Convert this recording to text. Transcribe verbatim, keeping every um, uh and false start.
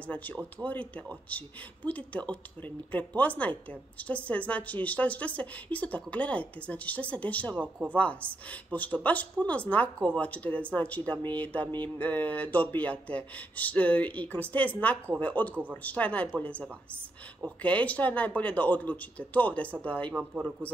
Znači, otvorite oči, budite otvoreni, prepoznajte šta se, znači, šta, šta se, isto tako gledajte, znači, šta se dešava oko vas, pošto baš puno znakova ćete, znači, da mi, da mi e, dobijate Š, e, i kroz te znakove odgovor šta je najbolje za vas, ok, šta je najbolje da odlučite, to ovdje sada imam poruku za.